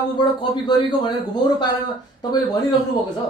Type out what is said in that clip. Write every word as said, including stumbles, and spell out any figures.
बाबुबाट कपी गरेको भनेर घुमाउरो पारामा तपाईँले भनिराख्नु भएको छ।